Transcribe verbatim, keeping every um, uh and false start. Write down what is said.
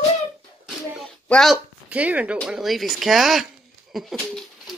Well, Kieran don't want to leave his car.